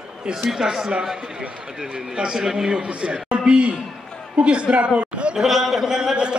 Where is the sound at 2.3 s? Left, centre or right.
Centre.